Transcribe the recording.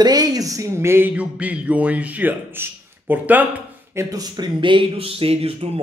3,5 bilhões de anos. Portanto, entre os primeiros seres do